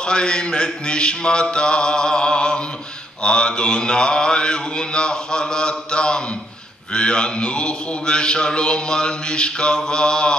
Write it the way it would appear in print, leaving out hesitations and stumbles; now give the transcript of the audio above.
חיים את נשמתם, אדוני הוא נחלתם, וינוחו בשלום על משכבם.